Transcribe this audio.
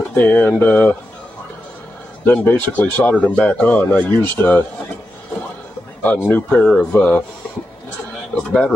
and then basically soldered them back on. I used a new pair of battery.